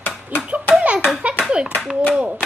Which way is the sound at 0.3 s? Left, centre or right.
Right.